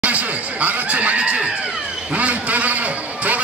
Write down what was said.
അരച്ച് മടിച്ച് ഉള്ളിൽ പോകണമോ?